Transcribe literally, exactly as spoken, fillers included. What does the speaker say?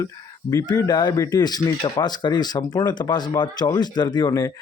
BP, ડાયાબિટીસની તપાસ કરી. સંપૂર્ણ તપાસ બાદ ચોવીસ દર્દીઓને.